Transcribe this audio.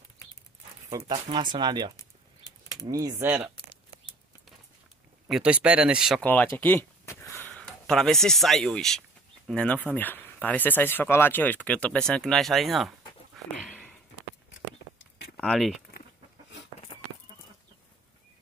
O fogo tá fumaçando ali, ó. Miséria. Eu tô esperando esse chocolate aqui pra ver se sai hoje. Não é não, família? Pra ver se sai esse chocolate hoje, porque eu tô pensando que não vai sair, não. Ali.